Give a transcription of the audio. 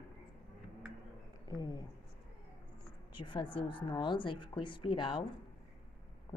De fazer os nós, aí ficou espiral.